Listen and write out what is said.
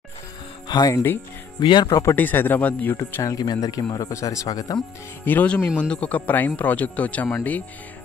Hi అండి, VR properties Hyderabad YouTube ఛానల్కి మీ అందరికీ మరొకసారి స్వాగతం. ఈరోజు మీ ముందుకు ఒక ప్రైమ్ ప్రాజెక్ట్తో వచ్చామండి.